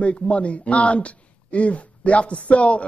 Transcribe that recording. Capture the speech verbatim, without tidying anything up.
Make money. Mm. And if they have to sell.